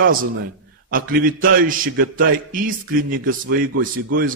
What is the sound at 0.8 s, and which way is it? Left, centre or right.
A man's voice, right.